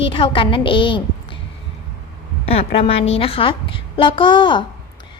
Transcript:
เท่ากันนั่นเอง ประมาณนี้นะคะ แล้วก็